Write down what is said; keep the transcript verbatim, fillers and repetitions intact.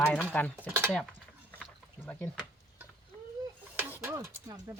ไปน้ำกันแซ่บๆกินมากิน โอ้ยงาม.